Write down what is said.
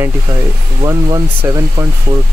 95, 117.4.